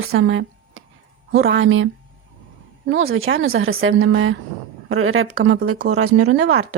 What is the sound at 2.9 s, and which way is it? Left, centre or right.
Speech, right.